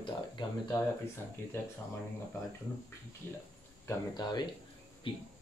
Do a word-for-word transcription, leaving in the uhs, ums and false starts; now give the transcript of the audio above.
ගම්‍යතාවය අපි සංකේතයක් සාමාන්‍යයෙන් අපි පාවිච්චි කරන P කියලා. ගම්‍යතාවයේ P.